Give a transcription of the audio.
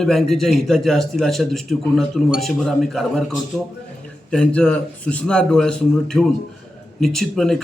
बँकेच्या हिताच्या असतील अशा दृष्टिकोनातून वर्षभर आम्ही कारभार करतो. त्यांचं सूचना डोळ्यासमोर ठेवून निश्चितपणे.